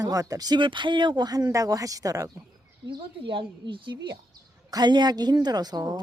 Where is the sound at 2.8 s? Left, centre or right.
Right.